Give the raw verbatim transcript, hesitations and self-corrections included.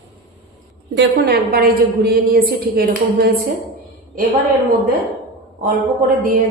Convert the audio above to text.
দেখুন, একবার এই যে ঘুরিয়ে নিয়েছি, ঠিক এরকম হয়েছে। এবার এর মধ্যে অল্প করে দিয়ে।